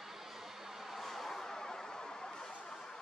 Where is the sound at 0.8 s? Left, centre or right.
Centre.